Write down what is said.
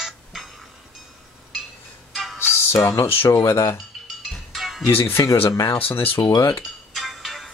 So I'm not sure whether using finger as a mouse on this will work.